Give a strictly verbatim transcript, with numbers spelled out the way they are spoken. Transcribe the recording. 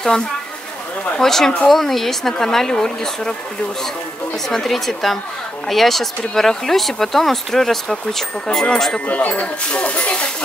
Он очень полный, есть на канале Ольги сорок плюс. Посмотрите там. А я сейчас прибарахлюсь и потом устрою распаковочку. Покажу вам, что купила.